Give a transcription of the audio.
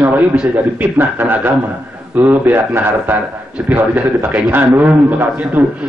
Ngawayu bisa jadi fitnah karena agama. Beakna harta Siti Khadijah dipakai nyanung bakal kitu.